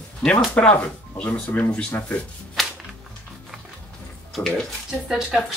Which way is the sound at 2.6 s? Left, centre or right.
Centre.